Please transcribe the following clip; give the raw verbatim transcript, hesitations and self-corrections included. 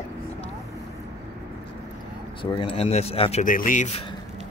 So we're gonna end this after they leave.